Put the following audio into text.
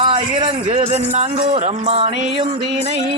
இறங்குது நாங்கூரம் மானியும் தீனை.